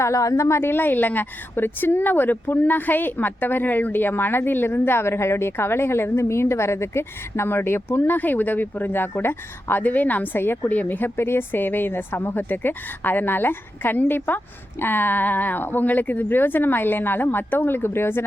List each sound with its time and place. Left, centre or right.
0.0 s a woman's voice: left